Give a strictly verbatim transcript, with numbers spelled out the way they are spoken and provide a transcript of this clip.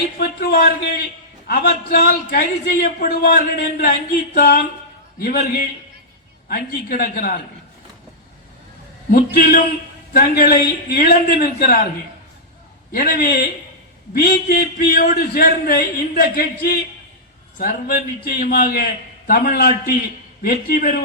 கைப்பற்றுவார்கள், அவற்றால் கைது செய்யப்படுவார்கள் என்று அஞ்சித்தான் இவர்கள் அஞ்சி கிடக்கிறார்கள். முற்றிலும் தங்களை இழந்து நிற்கிறார்கள். எனவே பிஜேபியோடு சேர்ந்த இந்த கட்சி சர்வ நிச்சயமாக தமிழ்நாட்டில் வெற்றி பெறும்.